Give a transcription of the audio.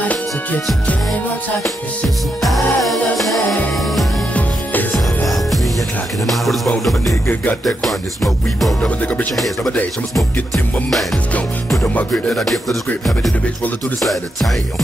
So get your game on tight. It's just some It's about 3 o'clock in the morning. For this bone of a nigga got that chronic smoke. We roll double nigga, bitch your hands, double dash. I'ma smoke it till my mind is gone. Put on my grip and I dip to the script. Have it in the bitch rolling through the side of town.